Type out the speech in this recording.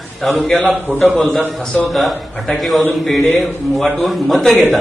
तालुक्याला खोटं बोलतात, फसवतात, फटाके वाजून पेढे वाटून मतं घेतात.